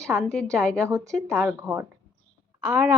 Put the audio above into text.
শান্তির জায়গা হচ্ছে তার ঘর। আর।